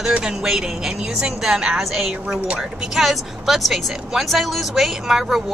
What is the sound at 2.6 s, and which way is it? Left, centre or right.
Speech, centre.